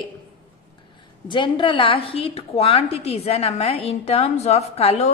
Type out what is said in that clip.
ஜென்ரலாக ஹீட் குவான்டிட்டிஸை நம்ம in terms of